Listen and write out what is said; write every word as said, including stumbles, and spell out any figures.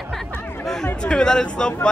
Dude, that is so funny.